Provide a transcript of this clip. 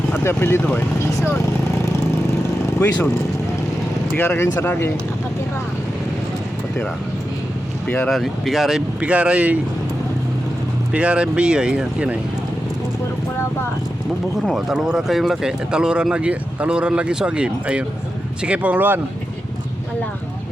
Antoy apelyido mo, eh? Quizon. Quizon. Pigara kayon sanagi? Apat ira. Apat ira. Pigaray biyay, akin ay? Bubur ko labat. Bubukor mo, talora kayon laki. Eh, taloran lagi, taloran lagi so agim. Ay, sikay panguluan. Wala.